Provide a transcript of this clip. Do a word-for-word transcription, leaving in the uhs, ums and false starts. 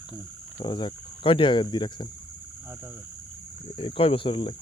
ও যাক, কয় টাকা দিয়ে রাখছেন? আট হাজার। এ, কয় বছরের লাই?